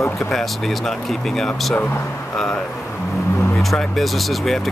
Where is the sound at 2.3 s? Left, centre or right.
Centre.